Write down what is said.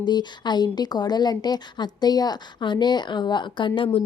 ఆ ఇంటి కోడలంటే అత్తయ్య అనే కన్నా ముందు.